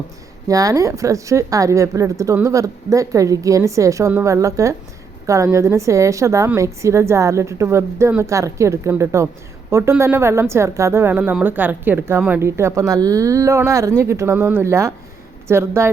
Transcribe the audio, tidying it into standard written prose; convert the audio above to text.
ഞാൻ ഫ്രഷ് ആര്യവേപ്പില എടുത്തിട്ട് ഒന്ന് വെറുതെ കഴുകിയതിന് ശേഷം ഒന്ന് വെള്ളമൊക്കെ കളഞ്ഞതിന് ശേഷം അതാ മിക്സിയുടെ ജാറിലിട്ടിട്ട് വെറുതെ ഒന്ന് കറക്കി എടുക്കുന്നുണ്ട് കേട്ടോ. ഒട്ടും തന്നെ വെള്ളം ചേർക്കാതെ വേണം നമ്മൾ കറക്കിയെടുക്കാൻ വേണ്ടിയിട്ട്. അപ്പോൾ നല്ലോണം അരഞ്ഞ് കിട്ടണമെന്നൊന്നുമില്ല, ചെറുതായിട്ട്.